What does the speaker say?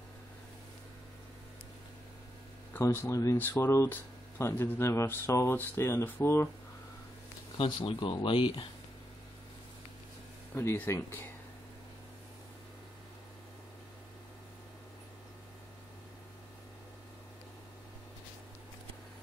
Constantly being swirled, plankton's never solid state on the floor. Constantly got light. What do you think?